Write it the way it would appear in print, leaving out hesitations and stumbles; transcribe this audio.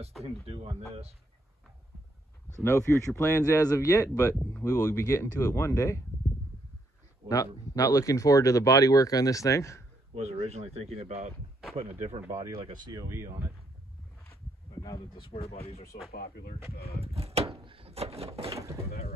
Best thing to do on this. So no future plans as of yet, but we will be getting to it one day. Not looking forward to the body work on this thing. Was originally thinking about putting a different body, like a COE on it, but now that the square bodies are so popular, go that route.